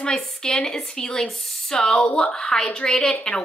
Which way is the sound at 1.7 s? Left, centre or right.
Centre.